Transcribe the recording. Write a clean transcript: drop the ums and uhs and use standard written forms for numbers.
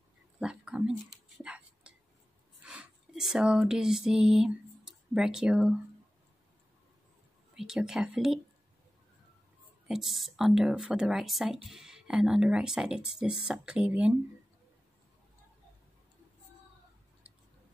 Left common, left. So this is the brachiocephalic. It's for the right side, and on the right side it's this subclavian.